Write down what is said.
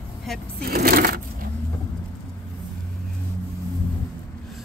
Pepsi.